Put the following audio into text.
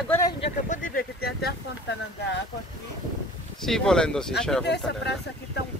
Agora a gente acabou de ver que tem até a fontana da água aqui. Sì, volendo sì, c'è la Aqui tem essa fontanella. Praça aqui tão